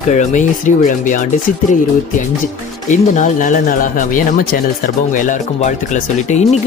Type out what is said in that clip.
கிழமை, ஸ்ரீவிளம்பி ஆண்டு சித்திரை 25. இந்த நாள் நல்ல நாளாக அமைய நம்ம சேனல் சார்பாக உங்கள் எல்லாருக்கும் வாழ்த்துக்களை சொல்லிட்டு இன்னைக்கு.